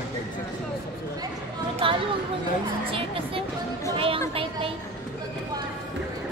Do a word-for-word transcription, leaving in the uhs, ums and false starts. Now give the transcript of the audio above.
Natalo ang Hong Kong sa cheer kasi. Kaya ang Taipei.